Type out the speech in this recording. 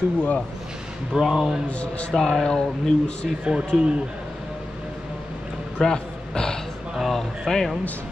Two Brown's style new C42 craft fans.